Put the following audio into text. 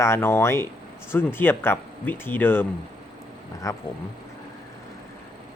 ลาน้อย ซึ่งเทียบกับวิธีเดิม นะครับผม